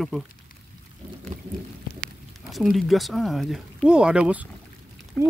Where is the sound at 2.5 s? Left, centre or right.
Centre.